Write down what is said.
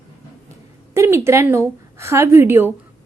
तर मित्रांनो, हा व्हिडिओ.